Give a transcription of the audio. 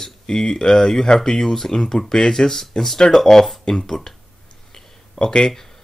You have to use input pages instead of input. Okay.